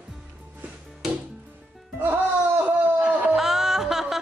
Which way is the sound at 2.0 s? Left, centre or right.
Right.